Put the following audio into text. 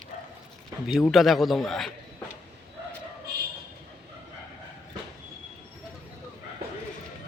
ভিউটা দেখো তোমরা।